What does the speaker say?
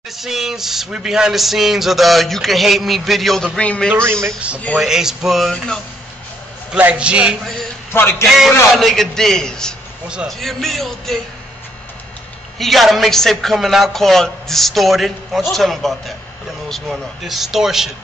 The scenes, we behind the scenes of the You Can Hate Me video, the remix. The remix. My boy Ace Bud, You know, Black G, Product Gang, and my nigga Diz. What's up? Yeah, me all day. He got a mixtape coming out called Distorted. Why don't you tell him about that? I don't know what's going on. Distortion.